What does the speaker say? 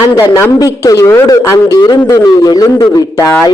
அந்த நம்பிக்கையோடு அங்கிருந்து நீ எழுந்து விட்டால்.